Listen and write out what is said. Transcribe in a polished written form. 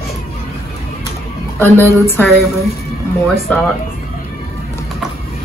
Another turban, more socks.